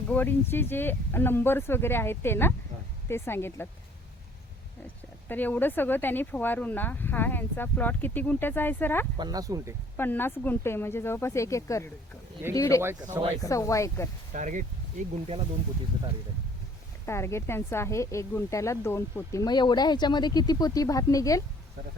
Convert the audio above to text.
लागवडींचे जे नंबर्स वगैरे आहेत ते ना, ते सांगितलं. अच्छा, तर एवढं सगळं त्यांनी फवारून ना, हा ह्यांचा प्लॉट किती गुंठ्याचा आहे सर हा? 50 गुंठे. 50 गुंठे म्हणजे जवळपास 1 एकर, दीड, सव्वा एकर. 1.25 एकर. टार्गेट एक गुंठ्याला 2 पोतीचं टार्गेट आहे. टार्गेट त्यांचं आहे एक गुंठ्याला 2 पोती. मग एवढ्या ह्याच्यामध्ये किती पोती भात निघेल?